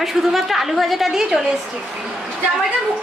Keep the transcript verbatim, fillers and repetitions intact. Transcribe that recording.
শুধুমাত্র আলু ভাজাটা দিয়ে চলে এসেছি। জামাইটা।